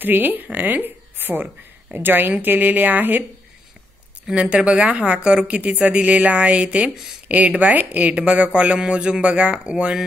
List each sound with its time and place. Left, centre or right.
0.0 s speech: right
4.4 s speech: right
5.6 s speech: right